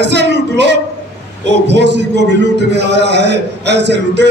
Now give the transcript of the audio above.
ऐसे लूट लो, वो घोसी को भी लूटने आया है, ऐसे लूटे।